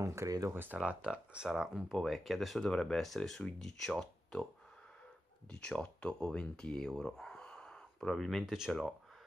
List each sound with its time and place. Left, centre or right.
0.0 s speech: right
0.8 s speech: right; by 4.5 s centre
5.5 s speech: centre
7.3 s a sound: centre
8.5 s speech: centre